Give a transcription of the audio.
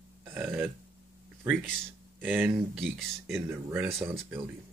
Freaks and Geeks in the Renaissance Building.